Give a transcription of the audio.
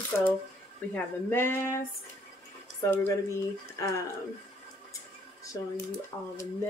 So we have the mask. So we're going to be showing you all the